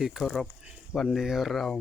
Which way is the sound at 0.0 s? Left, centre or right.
Centre.